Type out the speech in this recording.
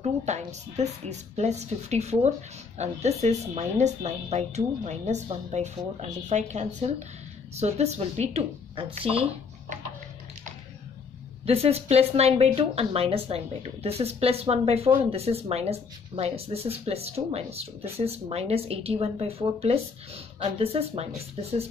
2 times this is plus 54 and this is minus 9 by 2 minus 1 by 4, and if I cancel, so this will be 2. And see, this is plus 9 by 2 and minus 9 by 2. This is plus 1 by 4 and this is minus minus. This is plus 2 minus 2. This is minus 81 by 4 plus, and this is minus. This is